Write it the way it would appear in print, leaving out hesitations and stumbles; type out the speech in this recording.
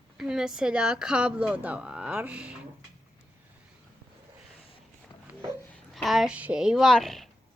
Mesela kablo da var. Her şey var.